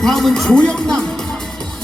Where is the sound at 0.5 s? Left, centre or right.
Centre.